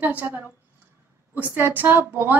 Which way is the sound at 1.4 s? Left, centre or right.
Right.